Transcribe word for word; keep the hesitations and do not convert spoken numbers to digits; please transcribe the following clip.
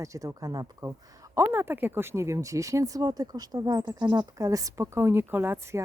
Tą kanapką. Ona tak jakoś, nie wiem, dziesięć złotych kosztowała ta kanapka, ale spokojnie kolacja.